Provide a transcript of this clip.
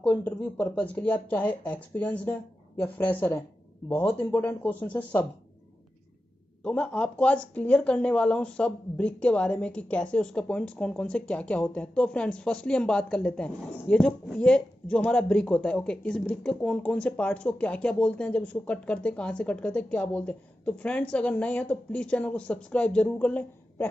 आपको interview purpose के लिए आप चाहे एक्सपीरियंसड हैं या फ्रेशर हैं, बहुत इंपॉर्टेंट क्वेश्चन है सब। तो मैं आपको आज क्लियर करने वाला हूँ सब ब्रिक के बारे में कि कैसे उसका पॉइंट्स कौन कौन से क्या क्या होते हैं। तो फ्रेंड्स फर्स्टली हम बात कर लेते हैं ये जो हमारा ब्रिक होता है, ओके, इस ब्रिक के कौन कौन से पार्ट्स को क्या क्या बोलते हैं, जब उसको कट करते हैं कहाँ से कट करते हैं, क्या बोलते हैं। तो फ्रेंड्स अगर नए हैं तो प्लीज़ चैनल को सब्सक्राइब जरूर कर लें।